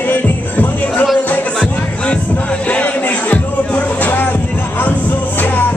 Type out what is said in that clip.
Money blowing like a slip wrist, no bandage, no purple clouds, nigga, I'm so sky.